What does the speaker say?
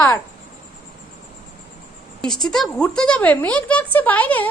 বৃষ্টিতে ঘুরতে যাবে, মেঘ ডাকছে বাইরে।